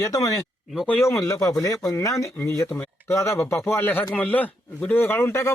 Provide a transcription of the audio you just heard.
येतो म्हणे. नको येऊ म्हणलं बापूले, पण नाही नाही, मी येतो म्हणे. तर आता बापू आल्यासारखं म्हणलं व्हिडिओ काढून टाका.